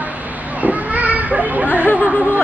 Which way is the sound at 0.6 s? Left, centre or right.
Right.